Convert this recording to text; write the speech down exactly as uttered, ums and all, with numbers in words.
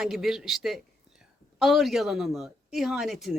Bir işte ağır yalanını, ihanetini.